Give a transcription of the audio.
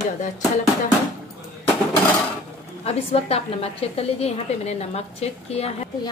ज़्यादा अच्छा लगता है। अब इस वक्त आप नमक चेक कर लीजिए। यहाँ पे मैंने नमक चेक किया है। तो।